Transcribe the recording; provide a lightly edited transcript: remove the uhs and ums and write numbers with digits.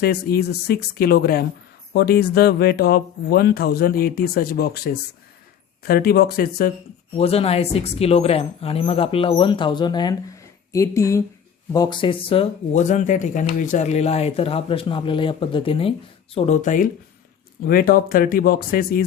Is 6 kilogram. What is the weight of 1080 such boxes? 30 बॉक्सेसचं वजन आहे 6 kilogram आणि मग आपल्याला 1080 बॉक्सेसचं वजन त्या ठिकाणी विचारलेलं आहे. तर हा प्रश्न आपल्याला या पद्धतीने सोडवता येईल. Weight of 30 boxes is.